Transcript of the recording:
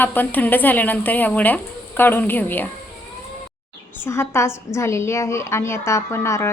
आपण थंड झाल्यानंतर ह्या वड्या काढून घेऊया. 6 तास झालेले आहे आणि आता आपण नारळ.